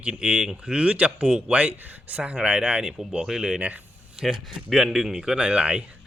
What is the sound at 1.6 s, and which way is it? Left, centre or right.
Speech, right.